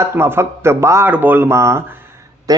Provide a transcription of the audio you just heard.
ફક્ત 12 બોલમાં.